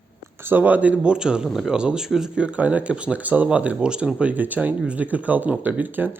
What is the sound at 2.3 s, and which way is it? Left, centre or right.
Speech, right.